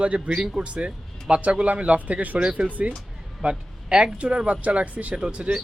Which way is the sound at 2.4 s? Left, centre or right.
Right.